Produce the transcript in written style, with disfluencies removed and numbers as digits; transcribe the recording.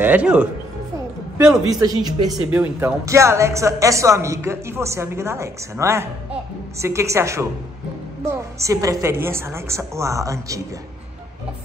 Sério? Sério. Pelo visto, a gente percebeu então que a Alexa é sua amiga e você é amiga da Alexa, não é? É. O que você achou? Bom. Você prefere essa Alexa ou a antiga?